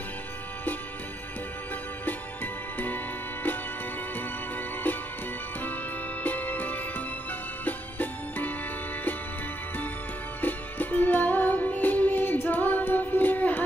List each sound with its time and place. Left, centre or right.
2.0 s music: left
4.9 s music: left
6.2 s music: left
10.4 s music: left